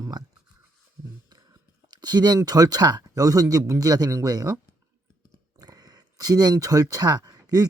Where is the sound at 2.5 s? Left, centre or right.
Right.